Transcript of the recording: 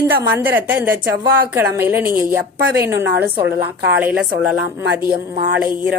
இந்த மந்திரத்தை இந்த செவ்வாய்க்கிழமையில நீங்க எப்ப வேணும்னாலும் சொல்லலாம். காலையில சொல்லலாம், மதியம், மாலை, இரவு.